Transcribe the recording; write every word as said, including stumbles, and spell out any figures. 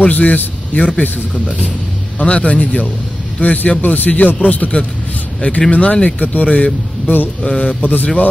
Пользуясь европейским законодательством. Она этого не делала. То есть я был, сидел просто как э, криминальник, который был, э, подозревал.